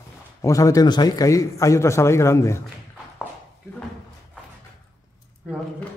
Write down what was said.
Vamos a meternos ahí, que ahí hay otra sala ahí grande.